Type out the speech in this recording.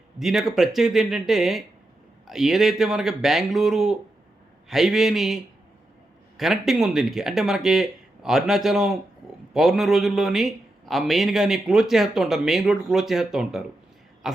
దీని యొక్క ప్రత్యేకత ఏంటంటే ఏదైతే మనకి బెంగళూరు హైవేని కనెక్టింగ్ ఉంది దీనికి, అంటే మనకి అరుణాచలం పౌర్ణమి రోజుల్లోని ఆ మెయిన్ కానీ క్లోజ్ చేస్తూ ఉంటారు, main road close చేస్తూ ఉంటారు.